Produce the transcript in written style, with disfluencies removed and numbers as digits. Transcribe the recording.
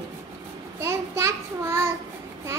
That's what.